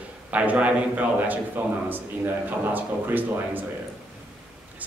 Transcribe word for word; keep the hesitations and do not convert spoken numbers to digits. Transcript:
by driving ferroelectric phonons in the topological crystalline insulator.